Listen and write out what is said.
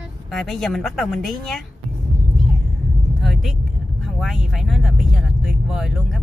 Và bây giờ mình bắt đầu mình đi nha. Thời tiết Hawaii phải nói là bây giờ là tuyệt vời luôn các.